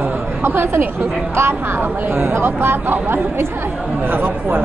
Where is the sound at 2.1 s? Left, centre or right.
Right.